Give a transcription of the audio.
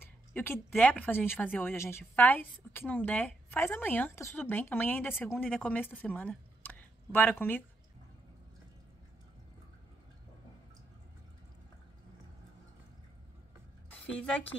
E o que der pra gente fazer hoje, a gente faz. O que não der, faz amanhã, tá tudo bem. Amanhã ainda é segunda, ainda é começo da semana. Bora comigo? Fiz aqui.